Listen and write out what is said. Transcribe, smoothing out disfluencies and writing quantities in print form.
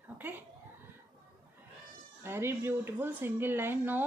Okay, very beautiful single line, no.